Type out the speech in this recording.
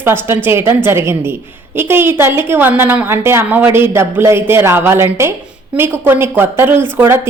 స్పష్టం చేయటం జరిగింది. ఇక ఈ తల్లికి వందనం అంటే అమ్మఒడి డబ్బులు అయితే రావాలంటే మీకు కొన్ని కొత్త రూల్స్ కూడా.